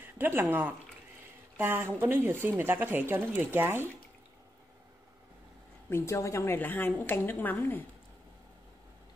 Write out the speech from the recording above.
Rất là ngọt. Ta không có nước dừa xiêm thì ta có thể cho nước dừa trái. Mình cho vào trong này là 2 muỗng canh nước mắm nè.